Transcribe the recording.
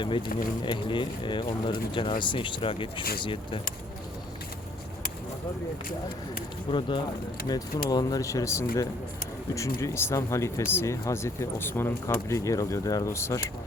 Medine'nin ehli onların cenazesine iştirak etmiş vaziyette. Burada medfun olanlar içerisinde 3. İslam halifesi Hazreti Osman'ın kabri yer alıyor değerli dostlar.